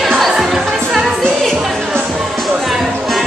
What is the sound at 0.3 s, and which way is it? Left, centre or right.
Music, centre.